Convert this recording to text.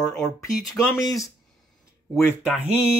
or peach gummies with Tajín.